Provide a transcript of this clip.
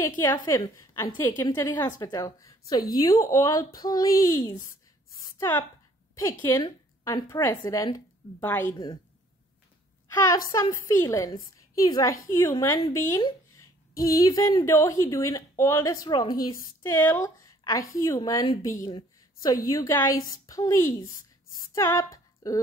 Take care of him and take him to the hospital. So you all please stop picking on President Biden. Have some feelings. He's a human being. Even though he's doing all this wrong, he's still a human being. So you guys, please stop.